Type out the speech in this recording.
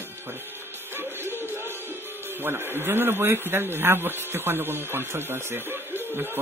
Bueno, yo no lo puedo quitarle nada porque estoy jugando con un control, entonces.